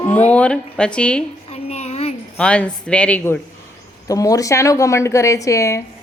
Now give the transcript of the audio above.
મોર, પછી? અને હંસ. હંસ, very good. તો મોર શાનો ઘમંડ કરે છે?